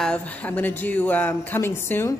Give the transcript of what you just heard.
I'm gonna do coming soon.